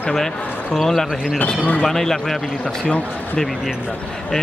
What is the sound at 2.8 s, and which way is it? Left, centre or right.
Speech, left.